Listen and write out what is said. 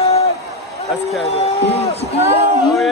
That's kind of.